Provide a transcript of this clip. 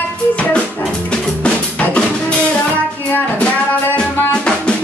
He's just like I got a little lucky and I got a little money.